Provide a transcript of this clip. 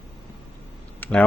แล้ว